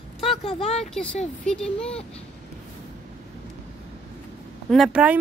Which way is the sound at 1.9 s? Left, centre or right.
Left.